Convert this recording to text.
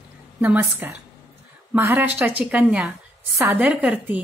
नमस्कार. महाराष्ट्राची कन्या सादर करती.